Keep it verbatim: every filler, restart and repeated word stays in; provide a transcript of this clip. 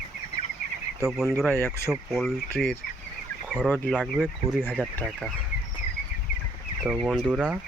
তো বন্ধুরা, একশো পোলট্রির খরচ লাগবে কুড়ি হাজার টাকা। তো বন্ধুরা।